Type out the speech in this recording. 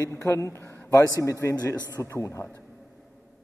Können, weiß sie, mit wem sie es zu tun hat.